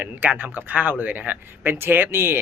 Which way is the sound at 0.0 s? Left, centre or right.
Right.